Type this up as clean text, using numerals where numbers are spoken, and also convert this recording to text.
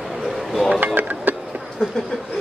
对啊。